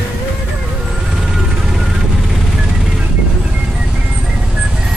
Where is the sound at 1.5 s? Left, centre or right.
Centre.